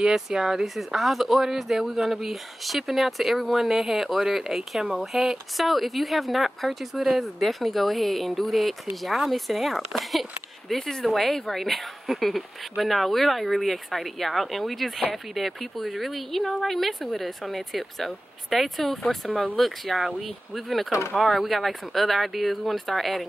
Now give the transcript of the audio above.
Yes, y'all, this is all the orders that we're gonna be shipping out to everyone that had ordered a camo hat. So if you have not purchased with us, definitely go ahead and do that, because y'all missing out. This is the wave right now. But no, we're like really excited, y'all, and we just happy that people is really, you know, like messing with us on that tip. So stay tuned for some more looks, y'all. We're gonna come hard. We got like some other ideas. We want to start adding